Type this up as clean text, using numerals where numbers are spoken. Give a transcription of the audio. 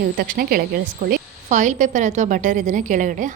ನೀವು ತಕ್ಷಣ ಕೆಳಗೆ ಇಳಿಸ್ಕೊಳ್ಳಿ. ಫಾಯಿಲ್ ಪೇಪರ್ ಅಥವಾ ಬಟರ್ ಇದನ್ನು ಕೆಳಗಡೆ.